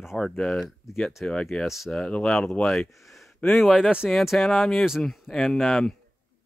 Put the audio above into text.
Hard to get to, I guess, a little out of the way. But anyway, that's the antenna I'm using, and